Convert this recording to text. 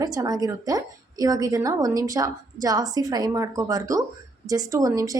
ಚೆನ್ನಾಗಿರುತ್ತೆ. ಇವಾಗ ಇದನ್ನು ಒಂದು ನಿಮಿಷ ಜಾಸ್ತಿ ಫ್ರೈ ಮಾಡ್ಕೋಬಾರ್ದು, ಜಸ್ಟ್ ಒಂದು ನಿಮಿಷ.